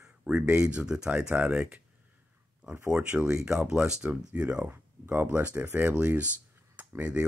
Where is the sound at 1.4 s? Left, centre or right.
Right.